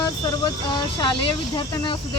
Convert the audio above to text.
सर्व शालेय विद्यार्थ्यांना असू दे.